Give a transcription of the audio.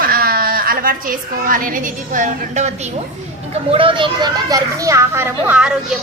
అలవాటు చేసుకోవాలి అనేది ఇది రెండవ థీము. ఇంకా మూడవది ఏంటంటే గర్భిణీ ఆహారము ఆరోగ్యము.